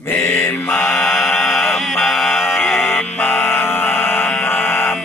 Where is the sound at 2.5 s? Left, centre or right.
Left.